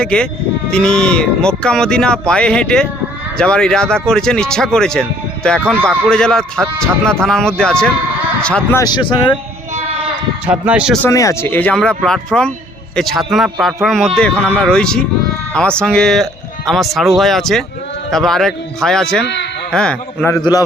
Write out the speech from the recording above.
থেকে তিনি Mecca Medina পায়ে হেঁটে যাওয়ার ইরাদা করেছেন, ইচ্ছা করেছেন। তো এখন বাঁকুড়া জেলার ছাতনা থানার মধ্যে আছেন, ছাতনা স্টেশনে আছে। এই যে আমরা প্ল্যাটফর্ম, এই ছাতনা প্ল্যাটফর্মের মধ্যে এখন আমরা রয়েছি। আমার সঙ্গে আমার সাড়ু ভাই আছে, তারপর আরেক ভাই আছেন, হ্যাঁ, ওনার দুলা।